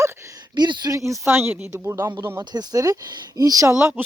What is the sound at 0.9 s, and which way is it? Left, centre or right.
Speech, right.